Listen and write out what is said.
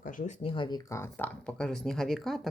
Покажу сніговика. Так, покажу сніговика.